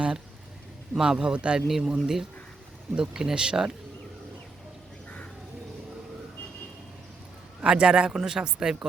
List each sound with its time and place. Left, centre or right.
0.9 s a man's voice: centre
1.6 s a man's voice: centre
7.6 s a man's voice: centre